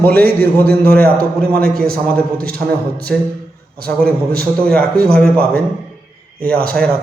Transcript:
বলেই দীর্ঘদিন ধরে এত পরিমাণে কেস আমাদের প্রতিষ্ঠানে হচ্ছে। আশা করি ভবিষ্যতেও একইভাবে পাবেন, এই আশায় রাখ।